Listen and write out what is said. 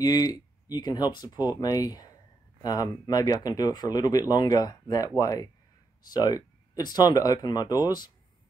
You can help support me. Maybe I can do it for a little bit longer that way. So it's time to open my doors.